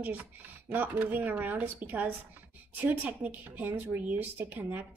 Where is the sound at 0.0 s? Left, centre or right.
Right.